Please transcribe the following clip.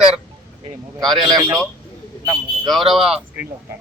కార్యాలయంలో గౌరవ